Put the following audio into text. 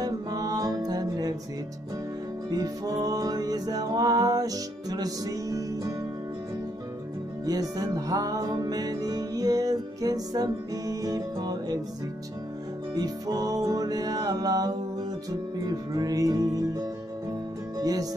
Mountain exist before it's washed to the sea? Yes, and how many years can some people exist before they are allowed to be free? Yes.